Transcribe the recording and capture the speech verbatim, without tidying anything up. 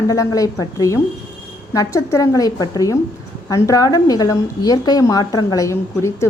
மண்டலங்களைப் பற்றியும் நட்சத்திரங்களைப் பற்றியும் அன்றாடம் நிகழும் இயற்கை மாற்றங்களையும் குறித்து.